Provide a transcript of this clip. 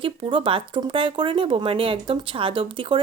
কি পুরো বাথরুমটায় করে নেব, মানে একদম ছাদ অবধি করে।